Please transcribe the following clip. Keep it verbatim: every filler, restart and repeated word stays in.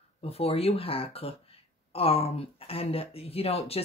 before you hack. Um, and, you know, just